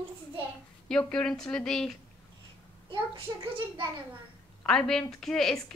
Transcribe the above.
Size. Yok, görüntülü değil. Yok, şakacıktan ama. Ay, benimki eski.